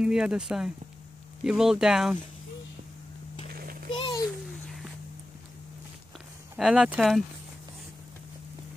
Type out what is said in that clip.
The other side. You roll down. Yay. Ella turn.